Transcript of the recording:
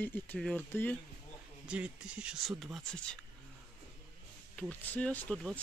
И твердые 9620. Турция 120.